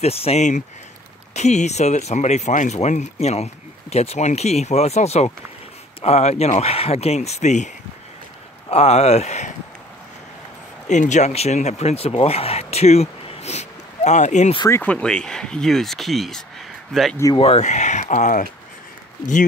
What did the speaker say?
the same key so that somebody finds one, you know, gets one key. Well, it's also, you know, against the injunction, the principle, to infrequently use keys that you are